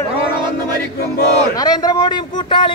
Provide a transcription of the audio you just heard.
Corona വന്ന് മരിക്കുമ്പോൾ നരേന്ദ്രമോദിയും കൂട്ടാളി.